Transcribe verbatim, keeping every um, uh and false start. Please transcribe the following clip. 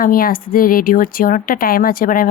আমি আস্তে ধীরে রেডি হচ্ছি, অনেকটা টাইম আছে, এবার আমি।